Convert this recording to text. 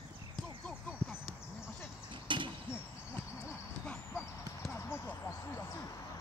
Go, go, go. Enchaîne. Là, là, là, là, là, là, devant toi. Là, là.